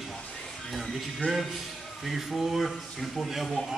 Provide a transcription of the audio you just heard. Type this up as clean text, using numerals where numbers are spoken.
You know, get your grip, figure four, you're gonna pull the elbow.